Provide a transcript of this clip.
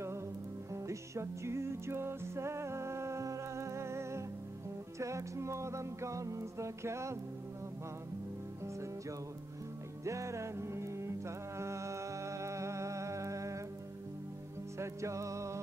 They shot you, Joe, said I. Takes more than guns to kill a man, said Joe, I didn't I? Said Joe.